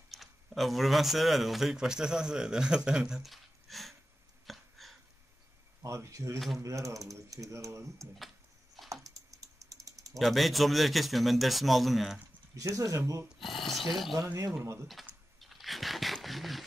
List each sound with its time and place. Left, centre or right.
0.1 s speech: centre
4.5 s a sound: centre
5.8 s speech: right
9.0 s typing: right
10.1 s speech: centre
12.5 s speech: right
13.4 s speech: centre
14.9 s typing: centre